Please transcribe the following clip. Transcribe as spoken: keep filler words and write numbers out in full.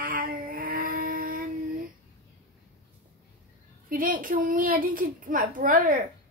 You didn't kill me, I didn't kill my brother.